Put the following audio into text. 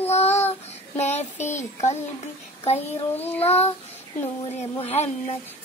الله ما في قلبي غير الله نور محمد.